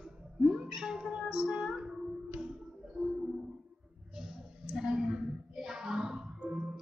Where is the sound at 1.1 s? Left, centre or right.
Right.